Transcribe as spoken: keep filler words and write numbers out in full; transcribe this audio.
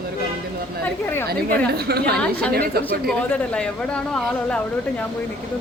ഒരു കമന്റ് എന്ന് പറഞ്ഞാൽ എനിക്കറിയാം, എനിക്കറിയാം. ഞാൻ അതിനെക്കുറിച്ച് ബോധഡല്ല. എവിടാണോ ആളുള്ളത് അവിടോട്ട് ഞാൻ പോയി നിൽക്കുന്നു.